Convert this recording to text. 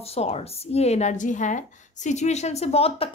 Swords, ये energy है। Situation से बहुत।